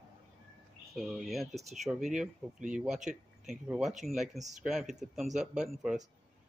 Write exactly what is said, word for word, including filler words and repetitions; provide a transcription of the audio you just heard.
So yeah, just a short video. Hopefully you watch it. Thank you for watching. Like and subscribe. Hit the thumbs up button for us.